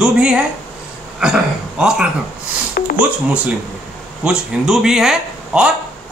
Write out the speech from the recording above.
भी है और कुछ मुस्लिम भी है, कुछ हिंदू भी है और।